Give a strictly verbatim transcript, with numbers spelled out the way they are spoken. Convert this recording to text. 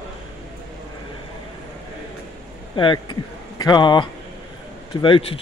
Uh, car devoted.